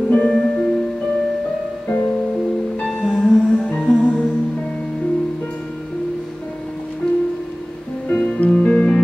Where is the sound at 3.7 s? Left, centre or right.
Left.